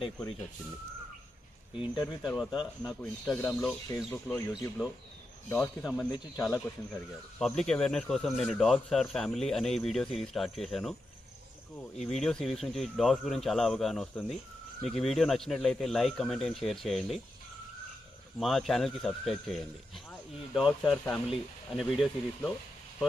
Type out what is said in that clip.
ఎక్కువ రీచ్ వచ్చింది. ఈ ఇంటర్వ్యూ తర్వాత నాకు ఇన్స్టాగ్రామ్లో, ఫేస్బుక్లో, యూట్యూబ్లో డాగ్స్కి సంబంధించి చాలా క్వశ్చన్స్ అడిగారు. పబ్లిక్ అవేర్నెస్ కోసం నేను dogs are family అనే ఈ video series start చేశాను. మీకు ఈ వీడియో సిరీస్ నుంచి డాగ్స్ గురించి చాలా అవగాహన వస్తుంది. మీకు ఈ వీడియో నచ్చినట్లయితే like, comment and share చేయండి. మా ఛానల్కి సబ్స్క్రైబ్ చేయండి. ఈ dogs are family అనే వీడియో సిరీస్లో.